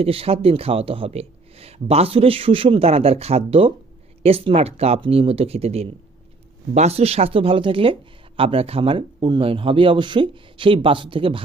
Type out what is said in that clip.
থেকে 7 দিন খাওয়াতে হবে। বাছুরের সুষম দানাদার খাদ্য স্মার্ট কাপ নিয়মিত খেতে দিন। বাছুরের স্বাস্থ্য ভালো থাকলে আপনার খামার উন্নয়ন হবে অবশ্যই। সেই বাছুর থেকে।